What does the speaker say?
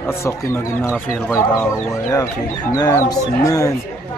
السوق كما قلنا راه فيه البيضاء هوايا، فيه الحمام، السمان.